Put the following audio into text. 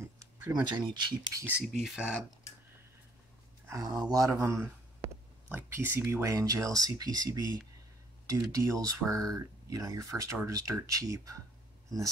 Pretty much any cheap PCB fab. A lot of them, like PCBWay and JLCPCB, do deals where, you know, your first order is dirt cheap, and the